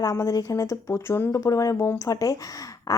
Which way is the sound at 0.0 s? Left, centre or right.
Left.